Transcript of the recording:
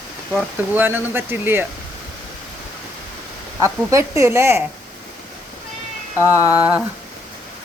പുറത്തു പോകാനൊന്നും പറ്റില്ല. അപ്പു പെട്ട് അല്ലേ? ആ.